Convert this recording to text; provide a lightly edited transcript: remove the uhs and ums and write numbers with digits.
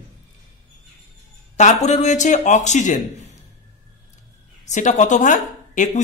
তারপরে রয়েছে অক্সিজেন, সেটা কত ভাগ? 21।